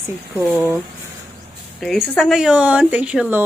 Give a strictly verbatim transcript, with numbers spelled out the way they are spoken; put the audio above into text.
Ko. Okay, so sa ngayon, thank you, Lord.